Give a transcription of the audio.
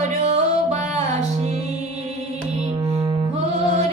বাসি।